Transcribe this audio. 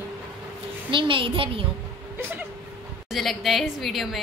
नहीं, मैं इधर ही हूँ। मुझे लगता है इस वीडियो में।